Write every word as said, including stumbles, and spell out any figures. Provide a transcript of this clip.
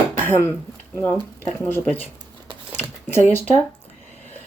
No, tak może być. Co jeszcze?